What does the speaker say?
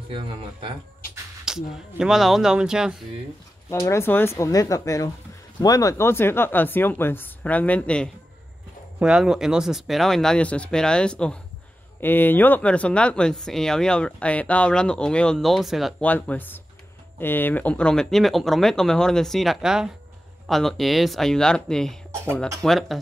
Se iban a matar. Qué mala onda, mucha. Sí. Eso es neta, pero bueno, entonces en esta ocasión, pues realmente fue algo que no se esperaba y nadie se espera esto. Yo en lo personal, pues estaba hablando con ellos dos, en la cual pues me comprometí, me comprometo mejor decir acá, a lo que es ayudarte con las puertas.